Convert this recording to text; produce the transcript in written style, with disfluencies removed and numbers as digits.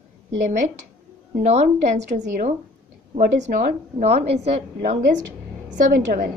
Limit norm tends to 0. What is norm? Norm is the longest subinterval.